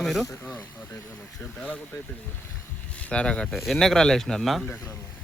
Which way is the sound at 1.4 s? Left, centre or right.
Left.